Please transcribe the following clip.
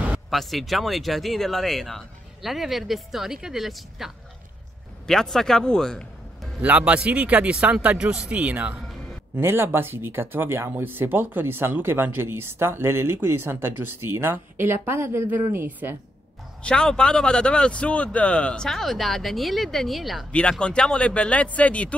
Passeggiamo nei giardini dell'Arena, l'area verde storica della città. Piazza Cavour, la Basilica di Santa Giustina. Nella basilica troviamo il sepolcro di San Luca Evangelista, le reliquie di Santa Giustina e la Pala del Veronese. Ciao Padova da Dove al Sud! Ciao da Daniele e Daniela! Vi raccontiamo le bellezze di